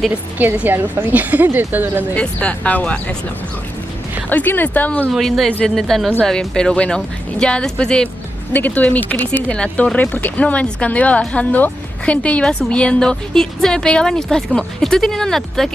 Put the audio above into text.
¿Quieres decir algo, Fabi? Te estás hablando de Esta agua es lo mejor. Es que nos estábamos muriendo de sed, neta, no saben. Pero bueno, ya después de que tuve mi crisis en la torre, porque no manches, cuando iba bajando, gente iba subiendo y se me pegaban y estaba así como, estoy teniendo un ataque.